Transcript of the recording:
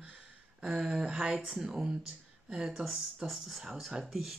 heizen und dass das Haus halt dicht